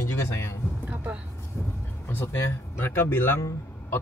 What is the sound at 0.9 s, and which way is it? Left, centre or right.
Speech, right.